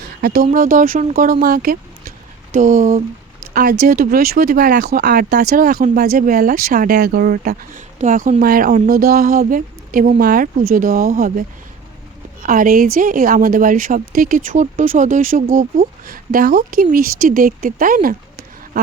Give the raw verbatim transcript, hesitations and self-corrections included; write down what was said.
আর তোমরাও দর্শন করো মাকে। তো আজ যেহেতু বৃহস্পতিবার এখন, আর তাছাড়াও এখন বাজে বেলা সাড়ে এগারোটা। তো এখন মায়ের অন্ন দেওয়া হবে এবং মায়ের পুজো দেওয়াও হবে। আর এই যে আমাদের বাড়ির সব থেকে ছোট্ট সদস্য গপু, দেখো কি মিষ্টি দেখতে, তাই না?